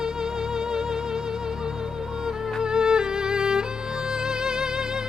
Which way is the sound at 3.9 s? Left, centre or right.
Centre.